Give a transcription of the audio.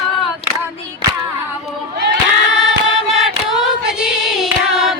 દીખાવો. આવો બટુકજી.